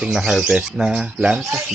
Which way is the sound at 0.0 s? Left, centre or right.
Centre.